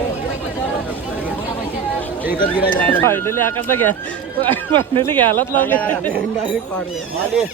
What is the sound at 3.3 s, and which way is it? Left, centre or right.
Speech, right.